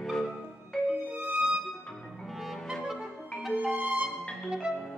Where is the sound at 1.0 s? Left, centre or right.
Right.